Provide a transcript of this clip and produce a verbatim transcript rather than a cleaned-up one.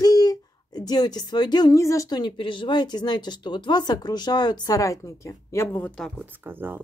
Делайте свое дело, ни за что не переживайте, знаете, что вот вас окружают соратники. Я бы вот так вот сказала.